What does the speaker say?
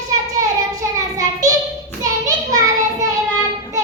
देशाच्या रक्षणासाठी सैनिक व्हावेसे वाटते.